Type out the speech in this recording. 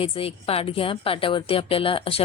एक पाट घ्या, पाटावरती आपल्याला अशा.